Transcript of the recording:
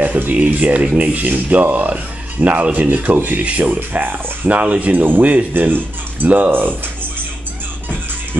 Of the Asiatic nation, God. Knowledge and the culture to show the power. Knowledge and the wisdom, love.